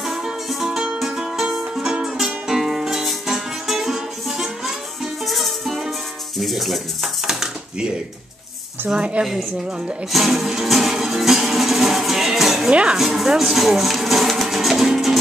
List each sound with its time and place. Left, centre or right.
0.0 s music: centre
7.2 s dishes: centre
8.9 s a woman's voice: right
10.1 s music: centre
12.6 s speech: right
12.9 s speech: centre